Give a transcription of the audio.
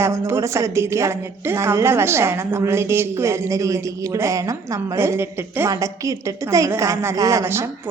ഒന്നുകൂടെ കട്ട് ചെയ്ത് കളഞ്ഞിട്ട് നല്ല വശം വേണം ഉള്ളിലേക്ക് വരുന്ന രീതിയിൽ വേണം നമ്മൾ ഇട്ടിട്ട് മടക്കി ഇട്ടിട്ട് തയ്ക്കാൻ. നല്ല വശം.